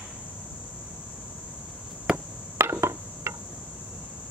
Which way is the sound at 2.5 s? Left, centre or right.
Right.